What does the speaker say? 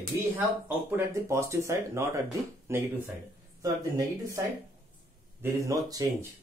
We have output at the positive side, not at the negative side. So at the negative side, there is no change.